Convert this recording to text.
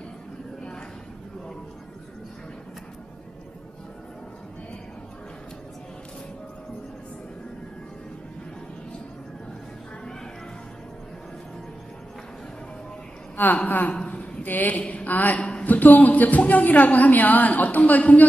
네. 보통 이제 폭력이라고 하면 어떤 걸 폭력